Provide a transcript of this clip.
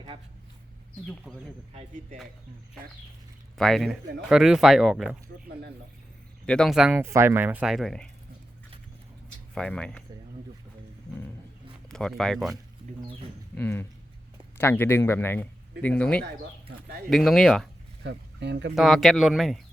ครับ ยุบเข้าไปเลยครับ ไข่ที่แตกนะ ไฟนี่นะก็รื้อไฟออกแล้ว รถมันนั่นเนาะ เดี๋ยวต้องสั่งไฟใหม่มาใส่ด้วยนี่ไฟใหม่ แสดงว่ามันยุบเข้าไป ถอดไฟก่อน ดึงเอาสิ ช่างจะดึงแบบไหนนี่ดึงตรงนี้ ได้บ่ได้ ดึงตรงนี้เหรอ ครับงั้นก็ ต้องเอาแก๊สลนไหมนี่